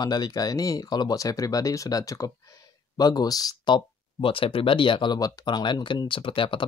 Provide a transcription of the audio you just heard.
Mandalika ini kalau buat saya pribadi sudah cukup bagus, top buat saya pribadi ya. Kalau buat orang lain mungkin seperti apa.